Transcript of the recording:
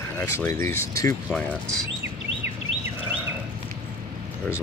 Actually, these two plants. There's